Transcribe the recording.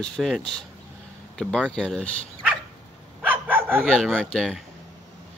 His fence to bark at us. Look at him right there.